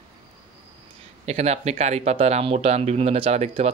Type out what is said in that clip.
এখানে আপনি কারি পাতা, রামবুটান, বিভিন্ন ধরনের চারা দেখতে পাচ্ছেন।